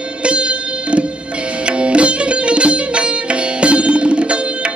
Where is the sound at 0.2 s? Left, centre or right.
Right.